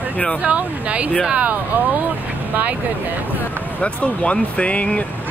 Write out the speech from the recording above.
You know. So nice out. Oh my goodness. That's the one thing.